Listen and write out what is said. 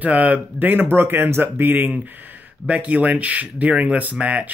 Dana Brooke ends up beating Becky Lynch during this match.